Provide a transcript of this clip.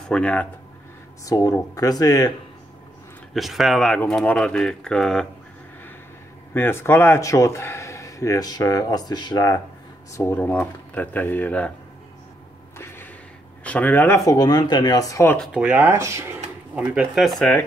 Fonyát szórok közé, és felvágom a maradék kalácsot, és azt is rá szórom a tetejére. És amivel le fogom önteni, az 6 tojás, amiben teszek.